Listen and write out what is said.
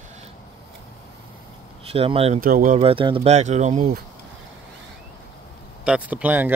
Shit, I might even throw a weld right there in the back so it don't move. That's the plan, guys.